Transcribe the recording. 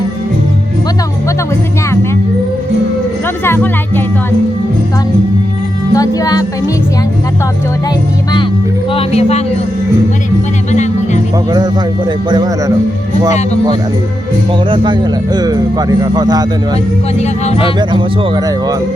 บ่ต้องไปขึ้นยากแม่ ลมซาคนหลายใจตอนที่ว่าไปมีเสียงก็ตอบโจทย์ได้ดีมาก เพราะว่าแม่ฟังอยู่บ่ได้มานั่งเบิ่งหน้าเวที พ่อก็นอนฟังบ่ได้มานั่นหรอกเพราะว่าพ่ออันพ่อก็นอนฟังอยู่แหละเออก่อนนี้ก็เข้าท่าตัวนี้ว่า ก่อนนี้ก็เข้า เออแม่นเอามาโชว์ก็ได้เพราะว่า